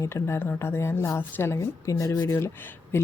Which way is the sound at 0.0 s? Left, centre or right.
Left.